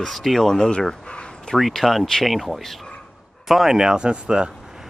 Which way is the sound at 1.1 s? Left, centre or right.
Left.